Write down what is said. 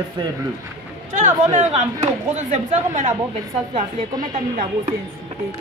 Faible. Tu as d'abord même rempli le gros, c'est pour ça qu'on m'a d'abord fait ça sur la fleur. Comment t'as mis d'abord c'est insulté.